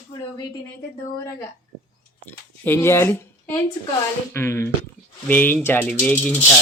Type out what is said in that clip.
ఇప్పుడు వీటిని అయితే దూరగా ఏం చేయాలి? వేయించుకోవాలి. వేయించాలి, వేగించాలి.